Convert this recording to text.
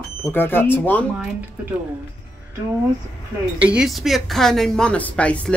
We'll go up to one. Mind the doors. Doors closing. It used to be a Kone monospace.